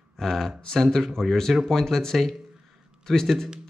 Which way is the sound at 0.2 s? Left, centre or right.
Centre.